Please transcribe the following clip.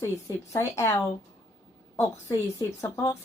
40 ไซส์ L อก 40 สะโพก